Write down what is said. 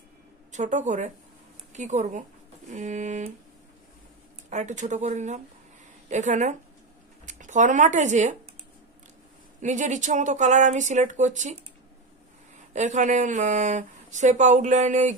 ছোট করে কি করব, আর একটু ছোট করে নিলাম। এখানে ফরম্যাটে যে নিজের ইচ্ছা মতো কালার আমি সিলেক্ট করছি। এখানে শেপ আউটলাইনে।